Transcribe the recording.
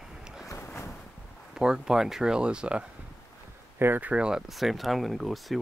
Porcupine Trail is a hare trail at the same time. I'm gonna go see